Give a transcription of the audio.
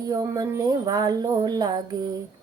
મને વાલો લાગે.